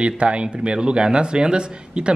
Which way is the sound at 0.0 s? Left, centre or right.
Right.